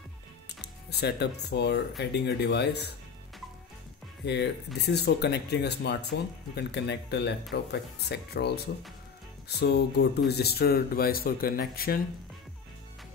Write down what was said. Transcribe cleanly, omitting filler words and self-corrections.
Setup for adding a device. Here, this is for connecting a smartphone. You can connect a laptop, etc. also. So go to register device for connection.